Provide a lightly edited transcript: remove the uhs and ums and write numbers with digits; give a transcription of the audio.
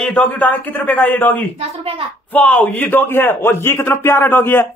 ये डॉगी उठाना कितने रुपए का है ये डॉगी? 10 रुपए का। वाह, ये डॉगी है और ये कितना प्यारा डॉगी है।